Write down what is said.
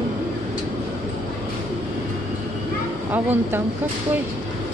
А вон там какой?